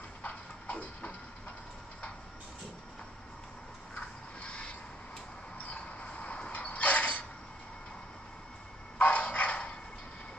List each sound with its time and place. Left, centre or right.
0.2 s music: left
3.9 s a sound: left
8.9 s dog: left